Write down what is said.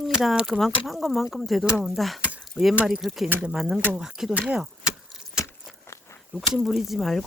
그만큼 한 것만큼 되돌아온다. 뭐 옛말이 그렇게 있는데 맞는 것 같기도 해요. 욕심 부리지 말고.